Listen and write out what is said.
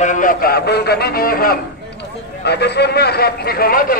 แล้วก็เบิ่งกันดีๆครับ อาจจะส่วนมากครับที่เขามาจะ